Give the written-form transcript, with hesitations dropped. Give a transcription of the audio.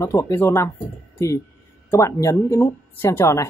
Nó thuộc cái zone 5 thì các bạn nhấn cái nút center này.